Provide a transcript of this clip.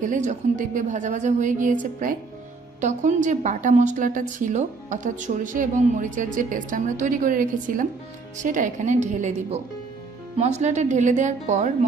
গেলে যখন দেখবে ভাজা ভাজা হয়ে গিয়েছে প্রায়, তখন যে বাটা মশলাটা ছিল, অর্থাৎ সরিষা এবং মরিচের যে পেস্ট আমরা তৈরি করে রেখেছিলাম, সেটা এখানে ঢেলে দিব। মশলাটা ঢেলে দেওয়ার পর।